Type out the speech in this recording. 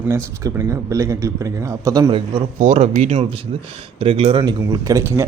Subscribe பண்ணுங்கள், bell icon click பண்ணிக்கோங்க. அப்போ தான் ரெகுலராக போடுற வீடியோ நோட்டிஃபிகேஷன் வந்து ரெகுலராக இன்றைக்கி உங்களுக்கு கிடைக்குங்க.